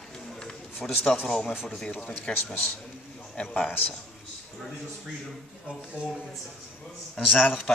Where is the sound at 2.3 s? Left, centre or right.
Left.